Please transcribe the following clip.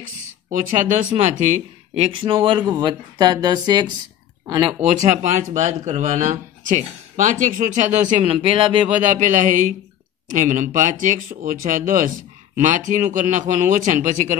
ઓછા 10માંથી એક્સનો વર્ગ વત્તા 10 એક્સ અને ઓછા 5 બાદ કરવાના છે. 5 એક્સ ઓછા 10 એમને, પહેલાં બે પદ આપેલા છે એ એમને. 5 એક્સ ઓછા 10 માથીનું કરી નાખવાનું ઓછા ને પછી.